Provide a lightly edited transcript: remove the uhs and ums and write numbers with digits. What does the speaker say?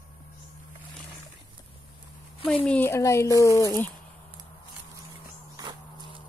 ไม่มีอะไรเลย